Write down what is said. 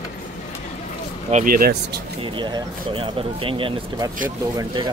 तो अब ये रेस्ट एरिया है, तो यहाँ पर रुकेंगे एंड इसके बाद फिर 2 घंटे का।